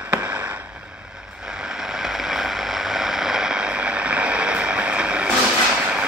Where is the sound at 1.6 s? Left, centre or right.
Centre.